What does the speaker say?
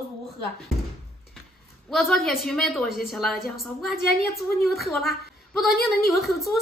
如何？我昨天去买东西去了，人家说我见你做牛头了，不知道你那牛头做。